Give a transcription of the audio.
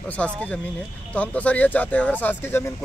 शासकीय ज़मीन है। तो हम तो सर ये चाहते हैं अगर शासकीय ज़मीन।